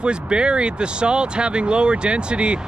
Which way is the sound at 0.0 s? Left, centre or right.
Right.